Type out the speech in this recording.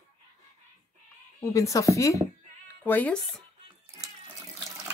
وبنصفيه كويس.